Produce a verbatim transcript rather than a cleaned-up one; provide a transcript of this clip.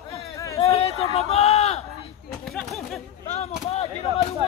¡Eso, papá! ¡Vamos, pa! ¡Quiero más.